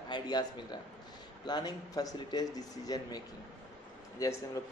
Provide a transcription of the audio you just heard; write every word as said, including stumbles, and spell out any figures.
Ideas मिल रहा है। Planning facilitates decision making, जैसे हम लोग।